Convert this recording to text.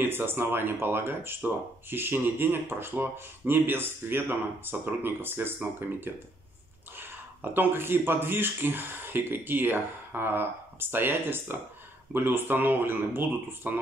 Имеется основание полагать, что хищение денег прошло не без ведома сотрудников Следственного комитета. О том, какие подвижки и какие обстоятельства были установлены, будут установлены.